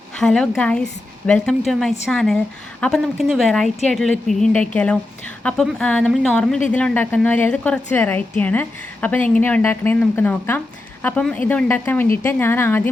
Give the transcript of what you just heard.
Hello guys, welcome to my channel. അപ്പം നമുക്കിന്ന് variety ആയിട്ടുള്ളൊരു പിഴി ഉണ്ടാക്കിയാലോ? അപ്പം നമ്മൾ നോർമൽ രീതിയിൽ ഉണ്ടാക്കുന്ന പോലെ അത് കുറച്ച് വെറൈറ്റിയാണ്. അപ്പം എങ്ങനെയാണ് ഉണ്ടാക്കണേന്ന് നമുക്ക് നോക്കാം. അപ്പം ഇത് ഉണ്ടാക്കാൻ വേണ്ടിയിട്ട് ഞാൻ ആദ്യം